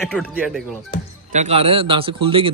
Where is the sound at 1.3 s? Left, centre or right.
Centre.